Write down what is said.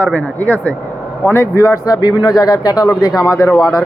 পারবে না, ঠিক আছে? অনেক ভিউয়ার্সরা বিভিন্ন জায়গার ক্যাটালগ দেখে আমাদের অর্ডার।